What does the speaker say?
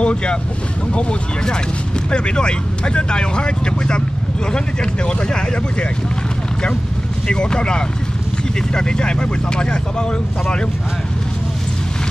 好食，拢可无钱啊！啥？哎呀，袂落来，哎，这大用海一条80，自助餐你食一条50，啥？哎呀，买起来，讲一条50啦，四块四六块，啥会歹卖300，啥？300块，300两。